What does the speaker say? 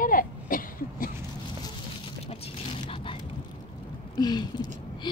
Get it. What you doing, Bubba?